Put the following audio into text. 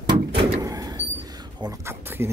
Holi qattiqqina.